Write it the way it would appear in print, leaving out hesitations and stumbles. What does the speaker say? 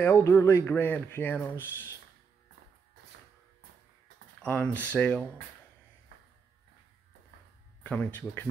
Elderly grand pianos on sale, coming to a